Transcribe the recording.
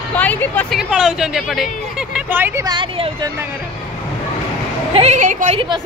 କଇଦି ପଶିକି ପଳାଉଛନ୍ତି ଏପଟେ, କଇଦି ବାହାରି ଯାଉଛନ୍ତି ତାଙ୍କର। ହେଇ ହେଇ, କଇଦି ପଶି।